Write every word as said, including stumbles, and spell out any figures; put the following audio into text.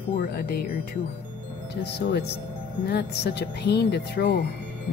For a day or two, just so it's not such a pain to throw.